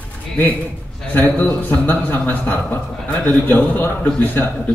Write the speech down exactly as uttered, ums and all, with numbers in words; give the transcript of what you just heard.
Nih, saya tuh senang sama Starbucks karena dari jauh tuh orang udah bisa udah.